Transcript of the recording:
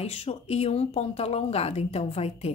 E um ponto alongado. Então, vai ter